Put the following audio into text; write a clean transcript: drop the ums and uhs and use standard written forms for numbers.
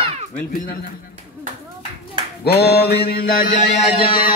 Govinda Jaya Jaya.